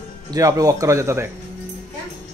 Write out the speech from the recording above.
જે આપણે વોક કરવા જતા હતા.